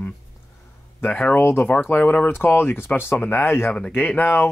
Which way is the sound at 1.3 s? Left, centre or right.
Left.